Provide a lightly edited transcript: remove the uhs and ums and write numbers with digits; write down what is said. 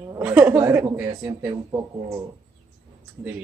O el cuerpo que se siente un poco debilitado.